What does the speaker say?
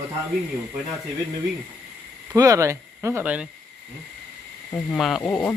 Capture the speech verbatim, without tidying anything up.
ทางวิ่งอยู่ไปหน้าเซเว่นไม่วิ่ง เพื่ออะไรเพื่ออะไรนี่ โอ้มาโอ้โอ้